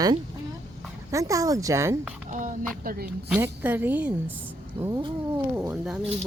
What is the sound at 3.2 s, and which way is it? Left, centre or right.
Speech, centre.